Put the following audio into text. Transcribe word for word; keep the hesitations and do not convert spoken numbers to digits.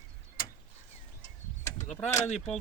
Заправлений пол.